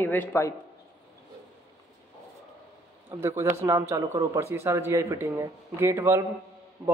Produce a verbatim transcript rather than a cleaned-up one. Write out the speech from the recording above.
Waste pipe. अब देखो इधर से नाम चालू करो ऊपर से, ये सारा जी आई फिटिंग है। Gate valve.